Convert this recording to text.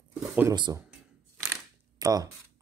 어디 갔어? 아.